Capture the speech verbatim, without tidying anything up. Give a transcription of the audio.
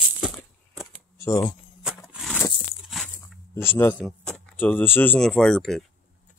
So there's nothing. So this isn't a fire pit.